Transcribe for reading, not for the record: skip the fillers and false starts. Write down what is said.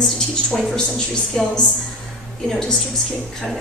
To teach 21st century skills. You know, districts get kind of